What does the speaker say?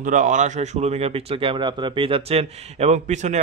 বন্ধুরা, অনায়াসে 16 megapixel camera আপনারা পেয়ে যাচ্ছেন এবং পিছনে।